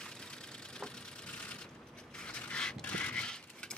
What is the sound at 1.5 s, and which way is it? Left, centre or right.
Mechanisms, left.